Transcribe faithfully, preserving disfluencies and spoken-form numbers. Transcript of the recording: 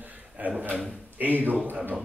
En, en edel en dat.